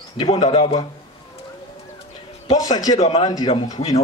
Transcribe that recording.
Ndipo ndadabwa, posachedwa amalandira munthu wina.